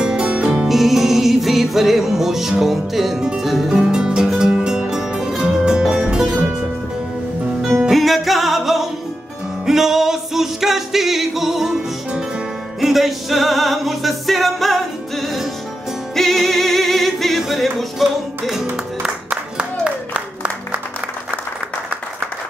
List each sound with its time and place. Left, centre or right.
0.0 s music: centre
0.7 s music: centre
7.9 s music: centre
12.8 s music: centre
16.2 s music: centre